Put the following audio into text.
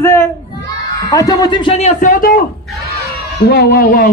זה? אתם רוצים שאני אעשה אותו? וואו וואו וואו.